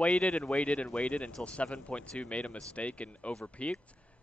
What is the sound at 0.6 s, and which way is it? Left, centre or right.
Speech, left.